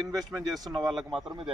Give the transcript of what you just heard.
Investment చేస్తున్న వాళ్ళకి మాత్రం ఇది.